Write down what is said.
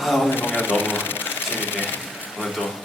오늘 공연 너무 재밌게 오늘 또.